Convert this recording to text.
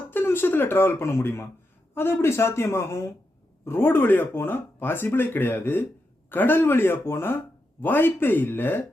10 நிமிஷத்தில் ட்ராவல் பண்ண முடியுமா? அது எப்படி சாத்தியமாகும்? ரோடு வழியாக போனால் பாசிபிளே கிடையாது. கடல் வழியாக போனால் வாய்ப்பே இல்லை.